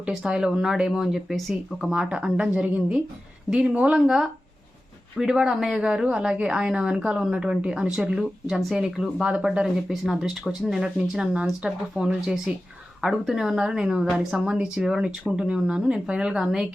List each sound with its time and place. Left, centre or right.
0.1 s speech: centre
1.9 s a woman's voice: centre
16.3 s speech: centre